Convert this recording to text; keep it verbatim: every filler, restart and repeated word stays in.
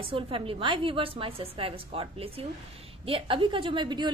Soul family, my viewers, my subscribers, God bless you dear. अभी का जो मैं वीडियो।